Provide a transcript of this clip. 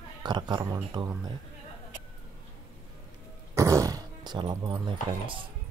కరకరమంటూ ఉంది. చాలా బాగున్నాయి ఫ్రెండ్స్.